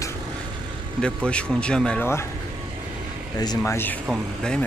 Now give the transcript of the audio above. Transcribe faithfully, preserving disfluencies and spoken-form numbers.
Depois, com um dia melhor, as imagens ficam bem melhores.